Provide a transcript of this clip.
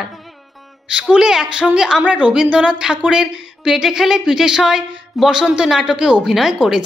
স্কুলে একসঙ্গে আমরা রবীন্দ্রনাথ ঠাকুরের পেটে খেলে পিঠে সয় বসন্ত নাটকে অভিনয় করেছি।